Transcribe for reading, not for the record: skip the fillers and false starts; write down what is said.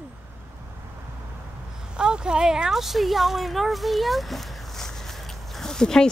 Okay, I'll see y'all in another video. You can't.